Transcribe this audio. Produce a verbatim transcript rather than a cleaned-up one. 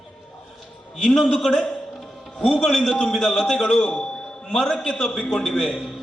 ಇನ್ನೊಂದು ಕಡೆ ಹೂಗಳಿಂದ ತುಂಬಿದ ಲತೆಗಳು ಮರಕ್ಕೆ ತಬ್ಬಿಕೊಂಡಿವೆ.